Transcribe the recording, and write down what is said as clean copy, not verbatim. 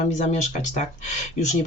Wami zamieszkać, tak? Już nie.